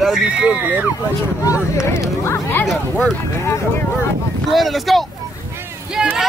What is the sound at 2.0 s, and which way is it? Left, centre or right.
Speech, left.